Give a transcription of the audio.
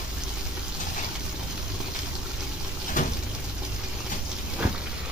(no speech)